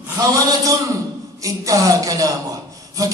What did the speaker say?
خونة. انتهى كلامه.